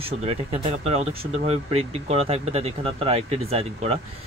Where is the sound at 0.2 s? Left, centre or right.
Right.